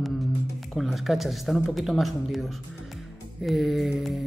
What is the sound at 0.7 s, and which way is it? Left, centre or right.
Speech, centre.